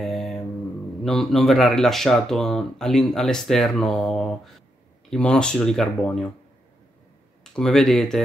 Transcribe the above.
Non verrà rilasciato all'esterno il monossido di carbonio. Come vedete.